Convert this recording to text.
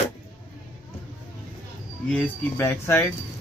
ये इसकी back side.